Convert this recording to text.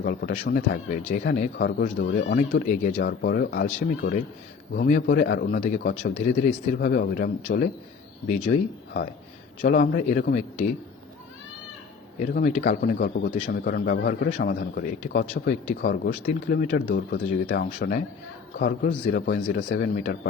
গল্পটা শুনে থাকবে, যেখানে খরগোশ দৌড়ে অনেক দূর এগিয়ে যাওয়ার পরেও আলসেমি করে ঘুমিয়ে পড়ে, আর অন্যদিকে কচ্ছপ ধীরে ধীরে স্থিরভাবে অবিরাম চলে বিজয়ী হয়। চলো আমরা এরকম একটি কাল্পনিক গল্প গতি সমীকরণ ব্যবহার করে সমাধান করি। একটি কচ্ছপ ও একটি খরগোশ 3 কিলোমিটার দৌড় প্রতিযোগিতায় অংশ নেয়। খরগোশ 0.07 metre per